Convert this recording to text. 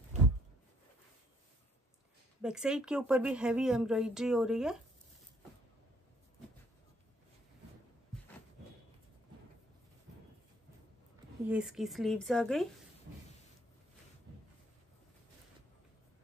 Back side के ऊपर भी हैवी एम्ब्रॉयडरी हो रही है। ये इसकी स्लीव्स आ गई।